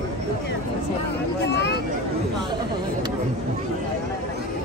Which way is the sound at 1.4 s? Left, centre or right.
Left.